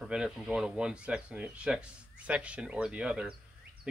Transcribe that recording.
Prevent it from going to one section or the other.